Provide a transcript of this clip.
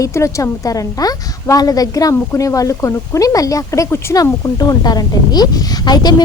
రైతులు వచ్చి అమ్ముతారంట. వాళ్ళ దగ్గర అమ్ముకునే వాళ్ళు కొనుక్కుని మళ్ళీ అక్కడే కూర్చుని అమ్ముకుంటూ ఉంటారంటండి. అయితే.